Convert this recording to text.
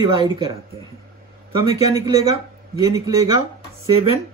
Divide कराते हैं तो हमें क्या निकलेगा, ये निकलेगा 7।